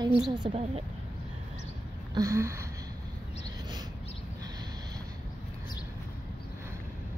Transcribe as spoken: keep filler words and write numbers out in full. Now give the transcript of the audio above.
Says about it. Uh-huh.